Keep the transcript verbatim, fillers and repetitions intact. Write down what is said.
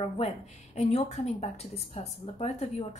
Of when. And you're coming back to this person. The both of you are